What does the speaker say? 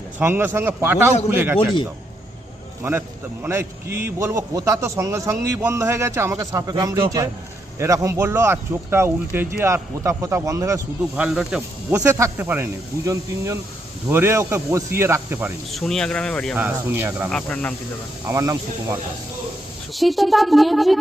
সঙ্গে সঙ্গে পাটাও খুলে গেছে একদম। মানে মানে কি বলবো, কোথা তো সঙ্গে সঙ্গেই বন্ধ হয়ে গেছে। আমাকে সাপে কামড়িয়েছে এরকম বললো, আর চোখটা উল্টে যেয়ে আর পোতা ফোতা বন্ধ হয়ে গেছে, শুধু ঘাল ধরছে, বসে থাকতে পারেনি। দুজন তিনজন ধরে ওকে বসিয়ে রাখতে পারেনি। সুনিয়া গ্রামে বাড়ি আপনার? হ্যাঁ, সুনিয়া গ্রামে। আপনার নাম কি দাদা? আমার নাম সুকুমার ঘোষ। শীততাপ নিয়ন্ত্রিত।